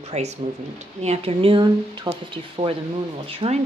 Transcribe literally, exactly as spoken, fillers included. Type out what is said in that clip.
Price movement. In the afternoon, twelve fifty-four, the moon will trine.